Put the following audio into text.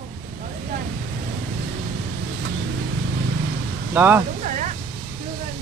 Đó. Đúng rồi đó.